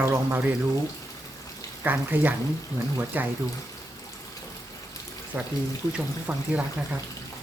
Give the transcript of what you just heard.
เราลองมาเรียนรู้ การขยันเหมือนหัวใจดู สวัสดีผู้ชมผู้ฟังที่รักนะครับ